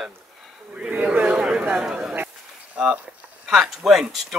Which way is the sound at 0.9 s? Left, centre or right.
Right.